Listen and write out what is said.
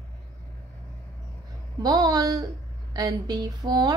Ball. And B for.